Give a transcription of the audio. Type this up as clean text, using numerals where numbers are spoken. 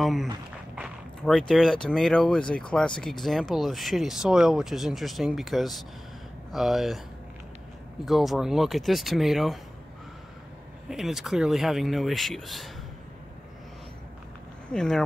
Right there, that tomato is a classic example of shitty soil, which is interesting because you go over and look at this tomato and it's clearly having no issues. And there